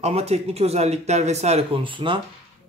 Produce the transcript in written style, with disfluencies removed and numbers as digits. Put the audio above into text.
Ama teknik özellikler vesaire konusuna